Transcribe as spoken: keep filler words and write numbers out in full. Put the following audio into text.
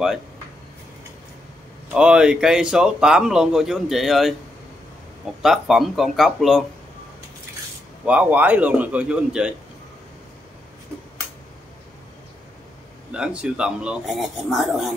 Bảy. Ôi cây số tám luôn cô chú anh chị ơi. Một tác phẩm con cóc luôn. Quá quái luôn rồi cô chú anh chị. Đáng sưu tầm luôn. Cái này mới luôn.